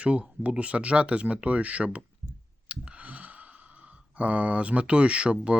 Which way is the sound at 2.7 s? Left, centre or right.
Right.